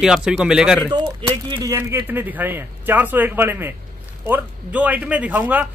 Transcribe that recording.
आप सभी को मिलेगा। तो एक ही डिजाइन के इतने दिखाए हैं 401 वाले में, और जो आइटमें दिखाऊंगा।